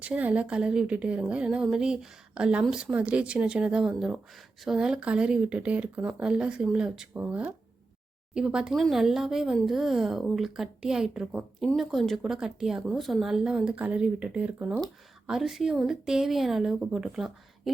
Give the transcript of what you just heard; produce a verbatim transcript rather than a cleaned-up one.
நல்லா கலரி விட்டுட்டே இருங்க. இல்லைன்னா ஒரு மாதிரி லம்ஸ் மாதிரி சின்ன சின்னதாக வந்துடும். ஸோ அதனால் கலரி விட்டுட்டே இருக்கணும். நல்லா சிம்மில் வச்சுக்கோங்க. இப்போ பார்த்திங்கன்னா நல்லாவே வந்து உங்களுக்கு கட்டி ஆகிட்ருக்கும். இன்னும் கொஞ்சம் கூட கட்டி ஆகணும். ஸோ நல்லா வந்து கலரி விட்டுட்டே இருக்கணும். அரிசியும் வந்து தேவையான அளவுக்கு போட்டுக்கலாம்.